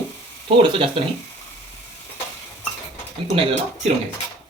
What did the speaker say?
थोडंसं, जास्त नाही. आणि पुन्हा एकदा त्याला फिरवून घ्यायचं.